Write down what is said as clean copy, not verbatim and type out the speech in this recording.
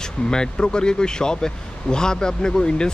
Metro करके कोई shop है, वहाँ पे अपने को इंडियन।